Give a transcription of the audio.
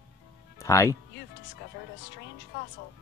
Hi. You've discovered a strange fossil.